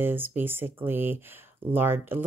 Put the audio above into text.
Is basically large, a